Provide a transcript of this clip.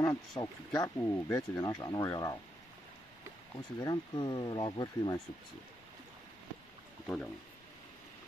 Sau chiar cu bețe din așa, nu erau. Consideram că la vârf e mai subțire. Întotdeauna.